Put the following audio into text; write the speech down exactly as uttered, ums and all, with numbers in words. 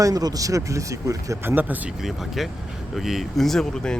온라인으로도 책을 빌릴 수 있고 이렇게 반납할 수 있거든요. 밖에 여기 은색으로 된.